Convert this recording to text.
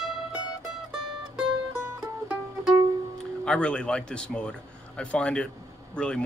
I really like this mode. I find it really